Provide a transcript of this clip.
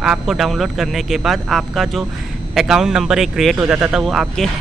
आपको डाउनलोड करने के बाद आपका जो अकाउंट नंबर एक क्रिएट हो जाता था वो आपके।